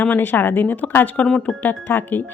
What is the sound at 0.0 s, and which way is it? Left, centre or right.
Speech, left.